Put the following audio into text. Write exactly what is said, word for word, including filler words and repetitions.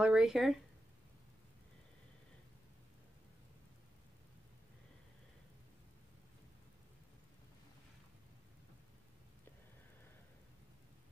Right here.